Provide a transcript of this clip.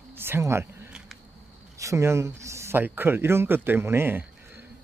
생활, 수면 사이클 이런 것 때문에.